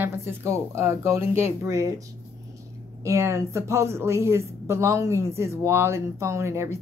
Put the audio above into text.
Francisco Golden Gate Bridge. And supposedly his belongings, his wallet and phone and